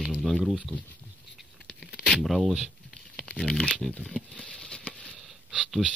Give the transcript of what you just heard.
В нагрузку бралось обычные там.